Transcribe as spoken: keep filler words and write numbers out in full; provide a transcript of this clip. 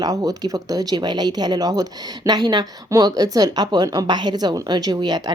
आहोत की फक्त जेवायला इथे आलेलो आहोत? नाही ना, मग चल आपण बाहेर जाऊन जेवूयात.